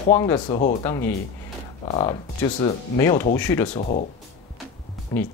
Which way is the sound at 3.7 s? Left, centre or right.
Left.